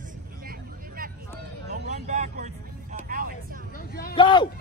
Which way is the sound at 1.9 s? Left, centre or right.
Centre.